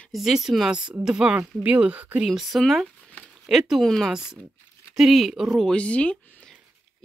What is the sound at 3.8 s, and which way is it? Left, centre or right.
Speech, centre.